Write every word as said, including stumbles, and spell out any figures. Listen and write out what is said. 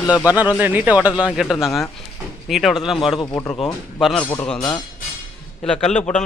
இல்லை பர்னர் வந்து நீட்டாக வட்டத்தில் தான் கேட்டிருந்தாங்க. நீட்டாக வட்டத்தில் நம்ம அடுப்பு போட்டிருக்கோம், பர்னர் போட்டிருக்கோம். தான் இல்லை கல் போட்டாலும்.